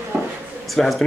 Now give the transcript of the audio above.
So there has been